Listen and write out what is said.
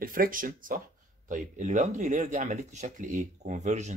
ال friction، صح؟ طيب ال boundary layer دي عملت لي شكل إيه؟ Convergent.